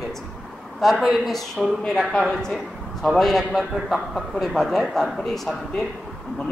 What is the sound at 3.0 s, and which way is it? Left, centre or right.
A man's voice, centre.